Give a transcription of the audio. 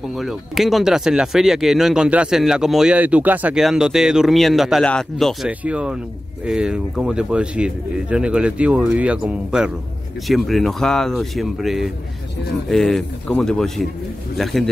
Pongo loco. ¿Qué encontrás en la feria que no encontrás en la comodidad de tu casa quedándote durmiendo hasta las 12? ¿Cómo te puedo decir? Yo en el colectivo vivía como un perro, siempre enojado, siempre, ¿cómo te puedo decir? La gente